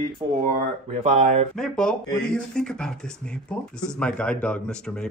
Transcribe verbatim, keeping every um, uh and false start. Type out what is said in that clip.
Four, we have five. Maple, what do you think about this, Maple? This is my guide dog, Mister Maple.